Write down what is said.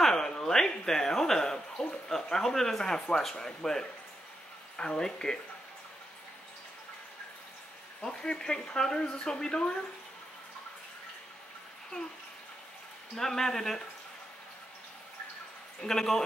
I like that. Hold up, hold up. I hope it doesn't have flashback, but I like it. Okay, pink powder, is this what we doing? Not mad at it. I'm gonna go